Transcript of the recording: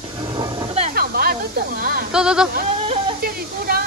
上吧，都动了。走走走。这里鼓掌。